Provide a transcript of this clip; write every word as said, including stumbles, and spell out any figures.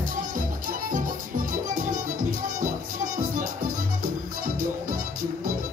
I clap for my feet, you're here with me. One sleepless night. Please don't do it.